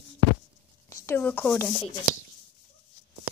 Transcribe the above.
Still recording. Take this.